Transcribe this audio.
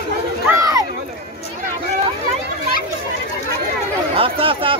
আস্তে আস্তে।